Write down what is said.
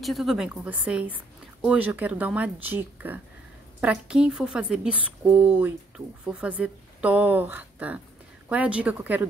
Tudo bem com vocês? Hoje eu quero dar uma dica para quem for fazer biscoito, for fazer torta. Qual é a dica que eu quero